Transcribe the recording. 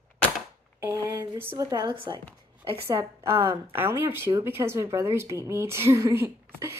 And this is what that looks like. Except I only have two because my brothers beat me to these.